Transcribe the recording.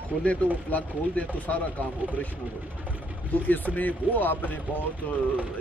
खोलें तो वो प्लग खोल दें तो सारा काम ऑपरेशनल हो जाए। तो इसमें वो आपने बहुत।